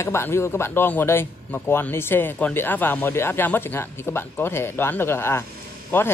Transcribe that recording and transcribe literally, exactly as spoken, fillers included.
Các bạn ví dụ các bạn đo nguồn đây mà còn i xê, còn điện áp vào mà điện áp ra mất chẳng hạn, thì các bạn có thể đoán được là à có thể.